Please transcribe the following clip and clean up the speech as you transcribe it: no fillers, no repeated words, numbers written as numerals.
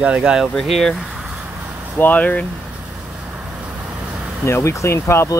Got a guy over here watering. You know, we clean probably.